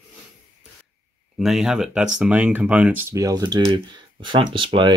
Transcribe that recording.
And there you have it. That's the main components to be able to do the front display.